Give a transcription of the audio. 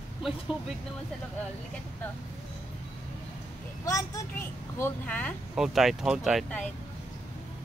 May tubig naman sa loob. Oh, halika dito. 1, 2, 3. Hold, ha? Hold tight, hold tight. Hold tight.